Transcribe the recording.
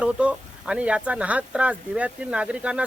होतो आणि याचा नाहक त्रास दिव्यातील नागरिकांना.